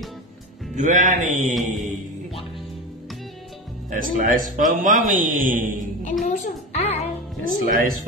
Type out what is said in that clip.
Granny. A slice for mommy. And also A slice.